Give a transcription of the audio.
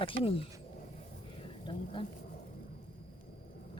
บัดทีนี้ ดอกนี้ก่อน